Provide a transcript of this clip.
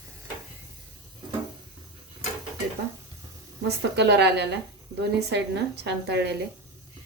हे पहा, मस्त कलर आलेला आहे, दोन्ही साईडनं छान तळलेले.